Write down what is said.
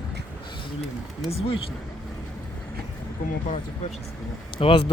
Блін, незвично. В такому апараті вперше стояв. У вас.